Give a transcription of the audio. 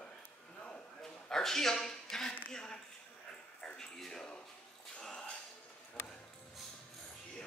No, I don't want. Arch heel. Come on, heel. Arch heel. Good. Good. Arch heel.